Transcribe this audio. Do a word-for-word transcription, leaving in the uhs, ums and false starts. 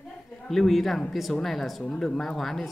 Lưu ý rằng cái số này là số được mã hóa nên.